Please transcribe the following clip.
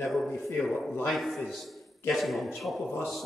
Whenever we feel that life is getting on top of us.